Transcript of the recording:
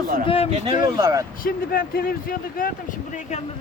Genel Dövmüş, dövmüş. olarak. Şimdi ben televizyonda gördüm, şimdi buraya gelmeden.